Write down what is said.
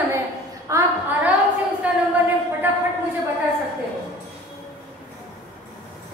है, आप आराम से उसका नंबर नेम फटाफट मुझे बता सकते हो।